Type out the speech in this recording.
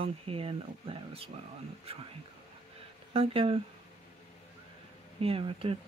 Along here and up there as well, and a triangle. Did I go? Yeah, I did.